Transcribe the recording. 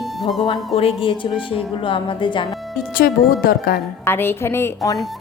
ভগবান করে গিয়েছিল সেইগুলো আমাদের জানা নিশ্চয়ই বহুত দরকার। আর এখানে।